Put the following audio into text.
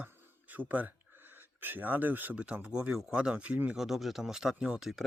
Super. Przyjadę, już sobie tam w głowie układam filmik, o dobrze, tam ostatnio o tej